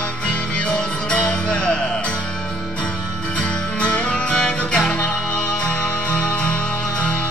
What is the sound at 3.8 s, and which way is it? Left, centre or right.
Music, left.